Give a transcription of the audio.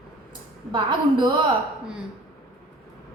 బాగుండు.